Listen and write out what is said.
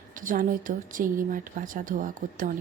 তো জানোই তো চিংড়ি মাছ বাছা ধোয়া করতে অনেক।